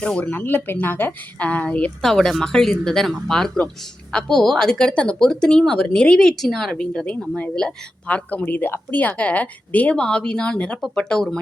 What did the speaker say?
ஒரு நல்ல பெண்ணாக யெப்தாவோட மகள் இருந்ததை நம்ம பார்க்கிறோம். அப்போது அதுக்கடுத்து அந்த பொருத்தனையும் அவர் நிறைவேற்றினார் அப்படின்றதையும் நம்ம இதில் பார்க்க முடியுது. அப்படியாக தேவ ஆவியினால் நிரப்பப்பட்ட ஒரு